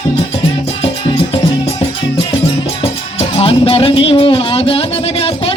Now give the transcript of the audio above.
ಅಂದರ ನೀವು ಆದ ನನಗ.